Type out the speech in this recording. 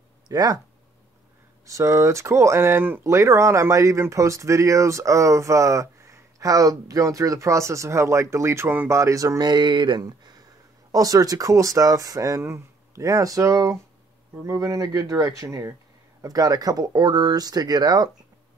Yeah. So it's cool. And then later on, I might even post videos of how going through the process of how like the Leechwoman bodies are made and all sorts of cool stuff. And yeah, so we're moving in a good direction here. I've got a couple orders to get out.